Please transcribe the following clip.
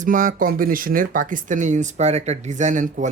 কম্বিনেশনের পাকিস্তানি ইন্সপায়ার একটা design and.